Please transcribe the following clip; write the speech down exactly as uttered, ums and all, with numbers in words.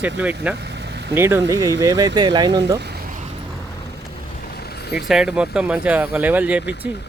చెట్లు పెట్టిన నీడు ఉంది. ఇవి ఏవైతే లైన్ ఉందో ఇటు సైడ్ మొత్తం మంచిగా ఒక లెవెల్ చేపించి.